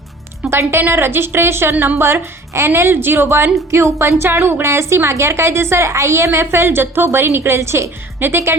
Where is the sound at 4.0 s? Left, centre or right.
Right.